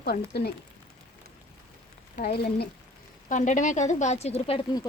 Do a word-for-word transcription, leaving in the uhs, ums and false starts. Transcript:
పండుతున్నాయి కాయలన్నీ. పండడమే కాదు, బాగా చిగురు పెడుతుంది.